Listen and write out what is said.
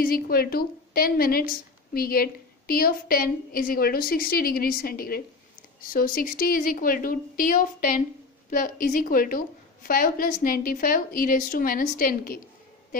Is equal to 10 minutes, we get T of 10 is equal to 60 degrees centigrade. So 60 is equal to T of 10 plus is equal to 5 plus 95 e raised to minus 10k.